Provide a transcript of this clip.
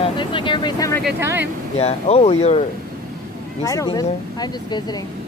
Looks like everybody's having a good time. Yeah. Oh, you're visiting here? I'm just visiting.